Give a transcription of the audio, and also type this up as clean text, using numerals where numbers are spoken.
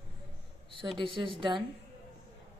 So this is done.